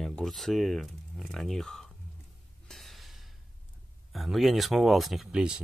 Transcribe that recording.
Огурцы, на них... Ну, я не смывал с них плесень.